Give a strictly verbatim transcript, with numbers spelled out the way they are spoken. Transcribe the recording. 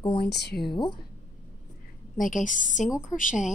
Going to make a single crochet.